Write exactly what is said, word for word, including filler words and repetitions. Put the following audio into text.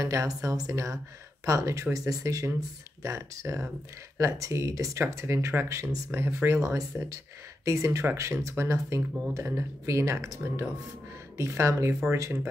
Ourselves in our partner choice decisions that um, led to destructive interactions may have realized that these interactions were nothing more than reenactment of the family of origin.